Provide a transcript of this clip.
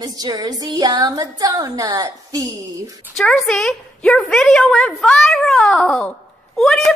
Is Jersey, I'm a donut thief. Jersey, your video went viral! What do you